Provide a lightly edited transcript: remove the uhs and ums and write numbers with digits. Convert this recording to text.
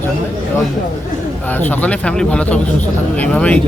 জন্য। এবং সকলে ফ্যামিলি ভালো থাকুক, সুস্থ থাকুক, এইভাবেই।